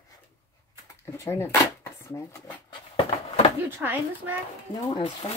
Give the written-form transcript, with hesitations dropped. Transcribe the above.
I'm trying not to smack you. You're trying to smack me? No, I was trying.